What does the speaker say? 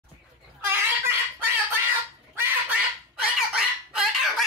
(no speech)